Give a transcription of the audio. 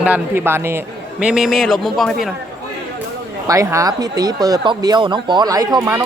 ด้านพี่บานนี่เมหลบมุมกล้องให้พี่หน่อย ไปหาพี่ตีเปิดป๊อกเดียว น้องป๋อไหลเข้ามาน้อง